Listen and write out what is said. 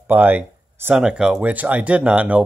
by Seneca, which I did not know.